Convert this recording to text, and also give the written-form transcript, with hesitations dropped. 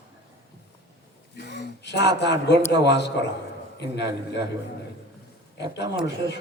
7-8 ঘন্টা ওয়াজ করা হয়। ইন্না লিল্লাহি ওয়া ইন্না ইলাইহি। একটা মানুষের।